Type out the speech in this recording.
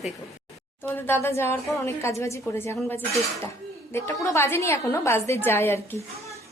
দেখো, তোমাদের দাদা যাওয়ার পর অনেক কাজবাজি করেছে। এখন বাজে 1:30, 1:30 পুরো বাজেনি এখনো, বাজতে যায় আর কি।